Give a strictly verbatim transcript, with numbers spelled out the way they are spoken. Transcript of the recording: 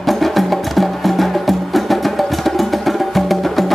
(no speech)